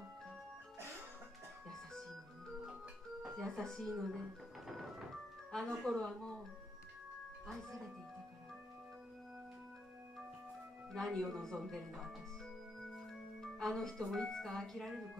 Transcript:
優しいのね、優しいのね。あの頃はもう愛されていたから。何を望んでるの私。あの人もいつか飽きられる。